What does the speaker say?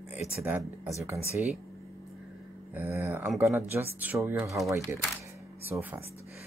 It's dead, as you can see. I'm gonna just show you how I did it so fast.